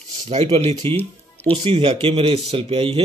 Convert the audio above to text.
Right वाली थी वो सीधे आके मेरे इस सेल पे आई है।